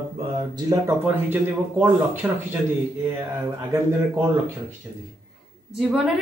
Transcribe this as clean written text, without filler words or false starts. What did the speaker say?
ଜିଲ୍ଲା ଟପର ହେଇଛନ୍ତି ଏବଂ କ'ଣ ଲକ୍ଷ୍ୟ ରଖିଛନ୍ତି, ଆଗାମୀ ଦିନରେ କ'ଣ ଲକ୍ଷ୍ୟ ରଖିଛନ୍ତି? ଜୀବନରେ?